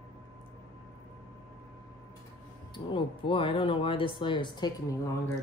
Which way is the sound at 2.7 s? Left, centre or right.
Centre.